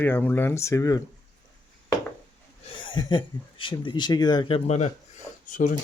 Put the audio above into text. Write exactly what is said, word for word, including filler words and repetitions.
Yağmurlarını seviyorum. Şimdi işe giderken bana sorun.